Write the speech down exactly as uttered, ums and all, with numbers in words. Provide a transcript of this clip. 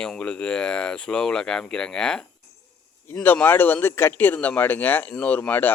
உங்களுக்கு ஸ்லோவில் காமிக்கிறேங்க. இந்த மாடு வந்து கட்டியிருந்த மாடுங்க. இன்னொரு மாடு.